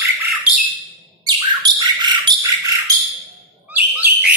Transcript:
(no speech)